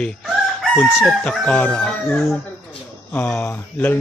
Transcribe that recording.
Hun chep tak kara U Lal.